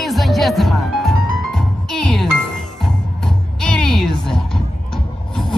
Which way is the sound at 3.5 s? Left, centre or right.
Centre.